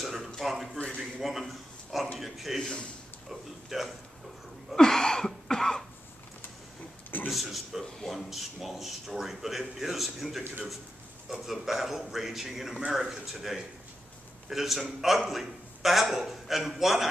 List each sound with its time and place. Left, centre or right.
0.0 s a sound: centre
2.1 s a man's voice: centre
2.6 s a man's voice: centre
3.3 s a man's voice: centre
4.7 s cough: centre
7.2 s a man's voice: centre